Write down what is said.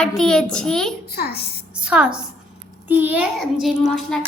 আর দিয়েছি sauce. Sauce দিয়ে যে মশলা।